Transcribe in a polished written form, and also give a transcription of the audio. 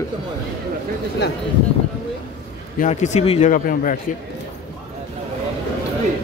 यहाँ किसी भी जगह पे हम बैठ के।